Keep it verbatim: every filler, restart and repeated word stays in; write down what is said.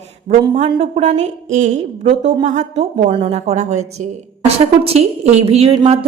ব্রহ্মাণ্ড পুরাণে এই ব্রত মাহাত্ম্য বর্ণনা করা হয়েছে। আশা করছি এই ভিডিওর মাধ্যমে।